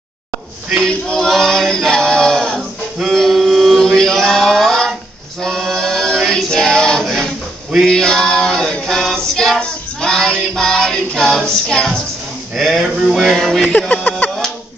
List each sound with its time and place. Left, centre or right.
0.8 s chant: centre
5.4 s choir: centre
7.8 s male singing: centre
12.5 s speech: centre
12.8 s a sound: centre
13.4 s speech: centre
13.7 s a sound: left